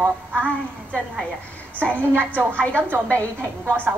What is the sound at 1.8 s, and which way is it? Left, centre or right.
Speech, left.